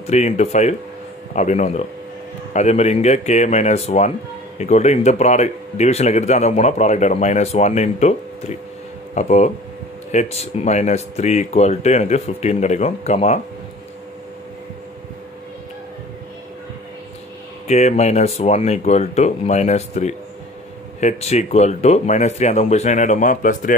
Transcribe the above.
3 into 5 அப்படின்னு வந்துடும். அதேமாதிரி இங்கே k minus 1 equal to இந்த ப்ராடக்ட் டிவிஷனில் இருக்கிறது அந்த மூணாக ப்ராடக்ட் ஆகிடும், minus 1 into 3. அப்போது h minus 3 equal to எனக்கு 15 கிடைக்கும், comma k minus 1 equal to minus 3, h equal to minus 3 அந்த போயிடுச்சுன்னா என்ன ஆகிடுமா? ப்ளஸ் 3.